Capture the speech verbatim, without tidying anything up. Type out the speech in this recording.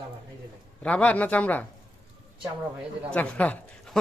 Rubber না চামড়া? চামড়া ভাই, এই যে। চামড়া।